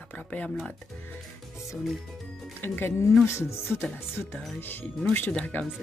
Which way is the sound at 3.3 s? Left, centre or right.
Left.